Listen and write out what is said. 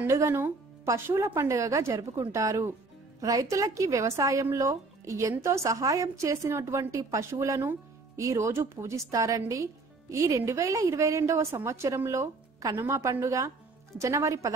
పండుగను పశువుల పండుగగా జరుపుకుంటారు. రైతులకి వ్యవసాయంలో ఎంతో సహాయం చేసినటువంటి పశువులను ఈ రోజు పూజిస్తారండి. ఈ 2022వ సంవత్సరంలో కనుమ పండుగ జనవరి